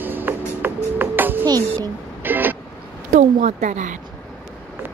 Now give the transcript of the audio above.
Same thing. Don't want that ad.